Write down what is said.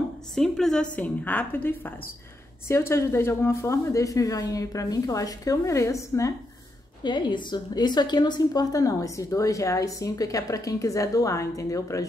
Simples assim, rápido e fácil. Se eu te ajudei de alguma forma, deixa um joinha aí pra mim, que eu acho que eu mereço, né? E é isso. Isso aqui não se importa não, esses R$2, 5, que é pra quem quiser doar, entendeu? Pra